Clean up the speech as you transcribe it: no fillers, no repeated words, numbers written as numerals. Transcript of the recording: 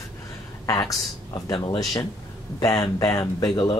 Acts of Demolition, Bam Bam Bigelow.